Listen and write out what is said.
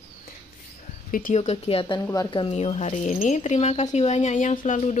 Video kegiatan keluarga Mio hari ini. Terima kasih banyak yang selalu.